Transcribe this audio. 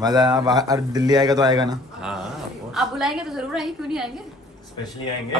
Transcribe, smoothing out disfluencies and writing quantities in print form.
मतलब आप दिल्ली आएगा तो आएगा ना? हाँ, of course. आप बुलाएंगे तो जरूर आएंगे, क्यों नहीं आएंगे? स्पेशली आएंगे।